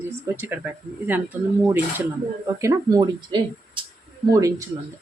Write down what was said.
తీసుకొచ్చి ఇక్కడ పెట్టండి. ఇది ఎంత ఉంది? 3 ఇంచులు ఉంది. ఓకేనా? 3 ఇంచులే, 3 ఇంచులు ఉంది.